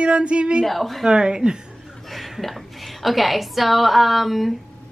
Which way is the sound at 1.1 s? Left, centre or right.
Centre.